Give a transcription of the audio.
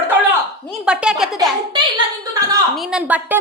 ನೀನ್ ಬಟ್ಟೆ ಯಾಕೆ ಎತ್ತದೆ? ಮುಟ್ಟೆ ಇಲ್ಲ ನಿಂದು ನಾನು. ನೀನ್ ನನ್ ಬಟ್ಟೆ.